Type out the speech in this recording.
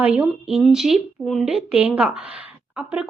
இஞ்சி, பூண்டு, தேங்காய், அப்புறம்.